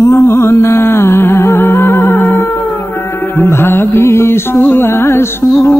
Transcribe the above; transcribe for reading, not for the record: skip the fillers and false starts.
মনা ভাবি চোৱাচোন।